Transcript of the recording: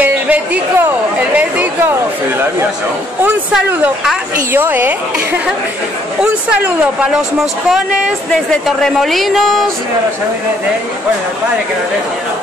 El Bético, el Bético. Soy de labios, ¿no? Un saludo. Ah, y yo, ¿eh? Un saludo para los moscones desde Torremolinos. Bueno, el padre que.